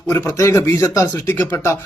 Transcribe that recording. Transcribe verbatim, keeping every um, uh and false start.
ഒരു പ്രത്യേക ബീജത്താൽ സൃഷ്ടിക്കപ്പെട്ട.